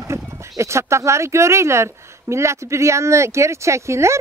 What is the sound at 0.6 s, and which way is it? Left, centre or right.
A woman's voice, right.